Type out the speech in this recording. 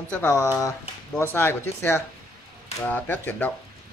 Em sẽ vào đo size của chiếc xe và test chuyển động.